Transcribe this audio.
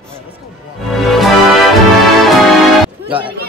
Yo,